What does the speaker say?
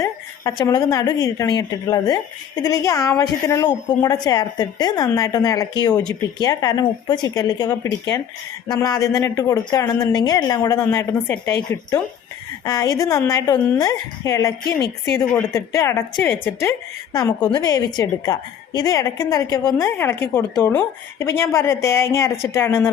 പച്ചമുളക് നടു കീറിയിട്ടാണ് ഇട്ടിട്ടുള്ളത്. ഇതിലേക്ക് ആവശ്യത്തിനുള്ള ഉപ്പും കൂടെ ചേർത്തിട്ട് നന്നായിട്ടൊന്ന് ഇളക്കി യോജിപ്പിക്കുക. കാരണം ഉപ്പ് ചിക്കനിലേക്കൊക്കെ പിടിക്കാൻ നമ്മൾ ആദ്യം തന്നെ ഇട്ട് കൊടുക്കുകയാണെന്നുണ്ടെങ്കിൽ എല്ലാം കൂടെ നന്നായിട്ടൊന്ന് സെറ്റായി കിട്ടും. ഇത് നന്നായിട്ടൊന്ന് ഇളക്കി മിക്സ് ചെയ്ത് കൊടുത്തിട്ട് അടച്ച് വെച്ചിട്ട് നമുക്കൊന്ന് വേവിച്ചെടുക്കാം. ഇത് ഇടയ്ക്കും തലയ്ക്കൊക്കെ ഒന്ന് ഇളക്കി കൊടുത്തോളൂ. ഇപ്പം ഞാൻ പറഞ്ഞ തേങ്ങ അരച്ചിട്ടാണ്.